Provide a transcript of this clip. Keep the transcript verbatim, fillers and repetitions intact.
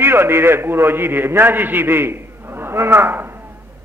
ပြီးတော့နေတဲ့ကိုတော်ကြီးတွေအများကြီးရှိသေး မှန်ပါ။